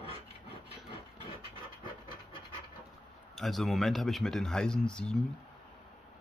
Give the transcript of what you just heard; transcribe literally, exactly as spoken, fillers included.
Also im Moment habe ich mit den Hisense sieben.